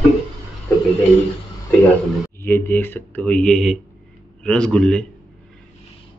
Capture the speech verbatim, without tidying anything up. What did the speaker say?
ठीक है, तो पहले ये तैयार कर लेते। ये देख सकते हो, ये है रसगुल्ले।